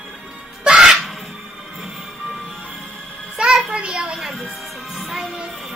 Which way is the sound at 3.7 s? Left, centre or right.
Centre.